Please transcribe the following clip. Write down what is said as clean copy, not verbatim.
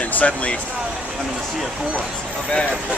And suddenly I'm in the sea of four. Not bad.